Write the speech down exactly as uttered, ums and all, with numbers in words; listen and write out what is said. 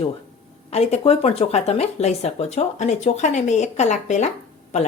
જુઓ, આ રીતે કોઈ પણ ચોખા તમે લઈ શકો છો. અને ચોખાને મેં એક કલાક પહેલાં પલાળી.